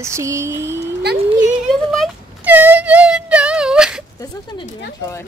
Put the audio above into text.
She doesn't like to no. There's nothing to do in Troy.